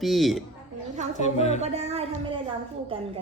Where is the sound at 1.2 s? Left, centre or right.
Centre.